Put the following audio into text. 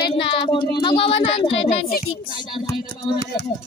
Na. Magwa 196.